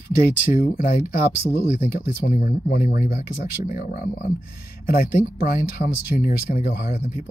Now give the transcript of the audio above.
Day two, and I absolutely think at least one running back is actually going to go round one. And I think Brian Thomas Jr. is going to go higher than people